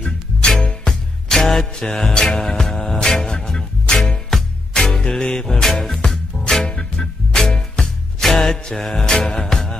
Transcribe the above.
Jah Jah, deliver us. Jah Jah.